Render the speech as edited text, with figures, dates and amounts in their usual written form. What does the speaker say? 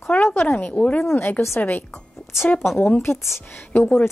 컬러그램이 올인원 애교살 메이크업 7번 원피치 요거를